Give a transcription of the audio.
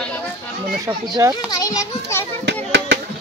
মনসা পূজার।